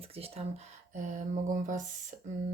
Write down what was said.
Gdzieś tam mogą Was.